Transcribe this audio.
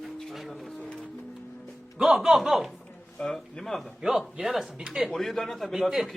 Go go go. لماذا؟ Yok, giremezsin. Bitti. أريد أن أذهب إلى Bitti. تركيا.